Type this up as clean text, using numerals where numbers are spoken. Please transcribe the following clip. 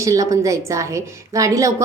स्टेशनला पण जायचं आहे. गाडी लवकर.